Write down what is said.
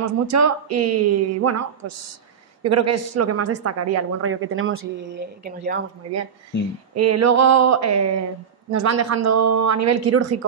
Mucho y bueno, pues yo creo que es lo que más destacaría, el buen rollo que tenemos y que nos llevamos muy bien. Y luego nos van dejando a nivel quirúrgico.